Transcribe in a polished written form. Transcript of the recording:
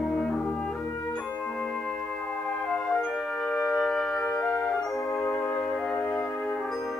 (no speech)